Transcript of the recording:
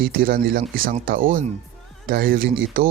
Titira nilang isang taon. Dahil rin ito.